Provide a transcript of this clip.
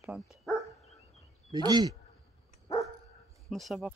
Pronto. Беги! Ну, собака.